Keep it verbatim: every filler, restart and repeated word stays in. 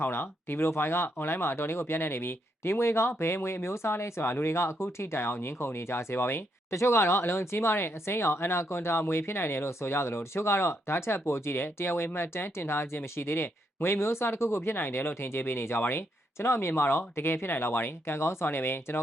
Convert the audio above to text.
ထောင်တာဒီဗီဒီယိုဖိုင်က online မှာအတော်လေးကိုပြန့်နေနေပြီးဒီမြွေကဘယ်မြွေအမျိုးအစားလဲဆိုတာလူတွေကအခုထိတိုင်အောင်ငြင်းခုံနေကြဆဲပါပဲ။တချို့ကတော့အလွန်ကြီးမားတဲ့အစိမ်းရောင်အနာကွန်ဒါမြွေဖြစ်နိုင်တယ်လို့ဆိုကြသလိုတချို့ကတော့ဒါထက်ပိုကြီးတဲ့တရားဝင်မှတ်တမ်းတင်ထားခြင်းမရှိသေးတဲ့မြွေမျိုးစားတစ်ခုခုဖြစ်နိုင်တယ်လို့ထင်ကြေးပေးနေကြပါတယ်။ကျွန်တော်အမြင်မှာတော့တကယ်ဖြစ်နိုင်တော့ပါတယ်။ကံကောင်းစွာနဲ့ပဲကျွန်တော်